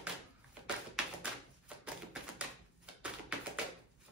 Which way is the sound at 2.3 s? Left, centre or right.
Centre.